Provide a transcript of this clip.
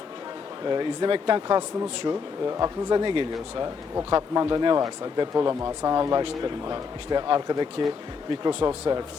İzlemekten kastımız şu, aklınıza ne geliyorsa, o katmanda ne varsa, depolama, sanallaştırma, işte arkadaki Microsoft Service,